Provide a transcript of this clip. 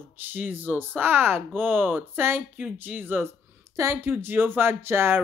Jesus. Ah, God, thank you, Jesus. Thank you, Jehovah Jireh.